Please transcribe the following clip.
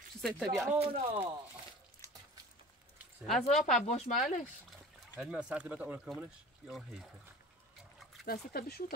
چه طبیعت. از راه پا باش مالش. هل ما ساعت بتا اون کاملش یا هیفه. دستت بشو.